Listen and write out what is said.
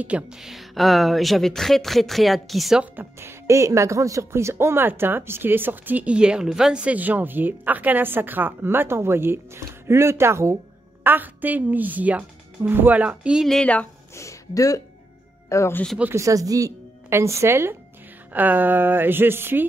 J'avais très très très hâte qu'il sorte. Et ma grande surprise au matin, puisqu'il est sorti hier, le 27 janvier, Arcana Sacra m'a envoyé le tarot Artemisia. Voilà, il est là. Alors je suppose que ça se dit Ansel. Je suis